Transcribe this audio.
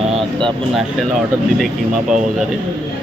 आता आपण नाश्त्याला ऑर्डर दिले किमा पाव वगैरे.